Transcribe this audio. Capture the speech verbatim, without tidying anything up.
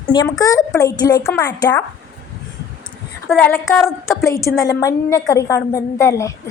ഇനി നമുക്ക് പ്ലേറ്റിലേക്ക് മാറ്റാം. അപ്പോൾ നല്ല കറുത്ത പ്ലേറ്റ് നല്ല മഞ്ഞക്കറി കാണുമ്പോൾ എന്തല്ലേ.